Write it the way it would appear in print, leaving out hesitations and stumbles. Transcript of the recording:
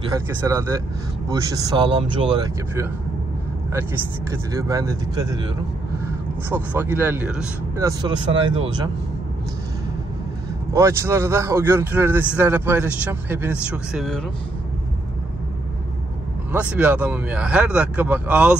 Herkes herhalde bu işi sağlamcı olarak yapıyor. Herkes dikkat ediyor. Ben de dikkat ediyorum. Ufak ufak ilerliyoruz. Biraz sonra sanayide olacağım. O açıları da, o görüntüleri de sizlerle paylaşacağım. Hepinizi çok seviyorum. Nasıl bir adamım ya. Her dakika bak ağız.